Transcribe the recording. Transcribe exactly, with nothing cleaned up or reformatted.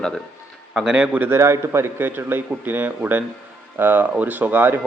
അങ്ങനെ ഗുരുതരമായിട്ട് പരിക്കേറ്റിട്ടുള്ള ഈ കുട്ടീനെ ഉടൻ ഒരു സ്വകാര്യ.